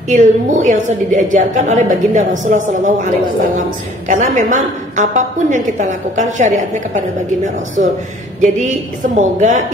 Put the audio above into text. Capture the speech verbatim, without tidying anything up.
Ilmu yang sudah diajarkan oleh baginda Rasulullah Shallallahu Alaihi Wasallam. Karena memang apapun yang kita lakukan syariatnya kepada baginda Rasul. Jadi semoga.